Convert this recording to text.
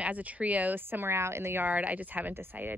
as a trio somewhere out in the yard. I just haven't decided.